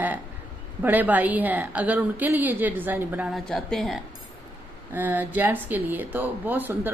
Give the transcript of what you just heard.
बड़े भाई हैं, अगर उनके लिए ये डिज़ाइन बनाना चाहते हैं जेंट्स के लिए, तो बहुत सुंदर।